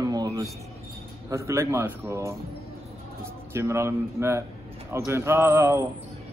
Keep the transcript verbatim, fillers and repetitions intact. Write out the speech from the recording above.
Og þú veist, hörkuleikmaður sko og þú veist, kemur alveg með ákveðinn hraða og.